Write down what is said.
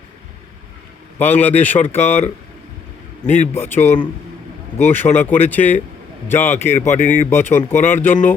বাংলাদেশ সরকার নির্বাচন ঘোষণা করেছে জাকের পার্টি নির্বাচন করার জন্য।